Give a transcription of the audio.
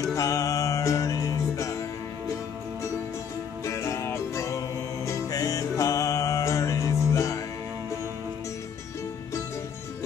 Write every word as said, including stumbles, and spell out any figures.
Heart is blind. And a broken heart is blind.